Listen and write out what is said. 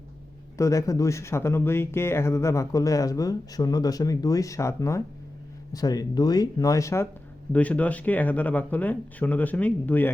তো দেখো 297কে 1000 দ্বারা ভাগ করলে আসবে 0.279, সরি 297। 210কে 1000 দ্বারা ভাগ করলে 0.21।